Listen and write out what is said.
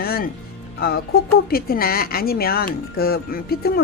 코코피트나 아니면 그 피트몰.